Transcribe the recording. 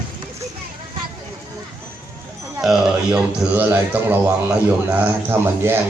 โยมถืออะไรต้องระวังนะโยมนะ ถ้ามันแย่ง